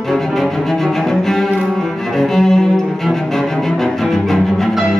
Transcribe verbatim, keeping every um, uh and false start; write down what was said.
(no speech)